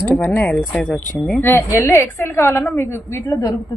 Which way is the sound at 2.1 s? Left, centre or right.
Left.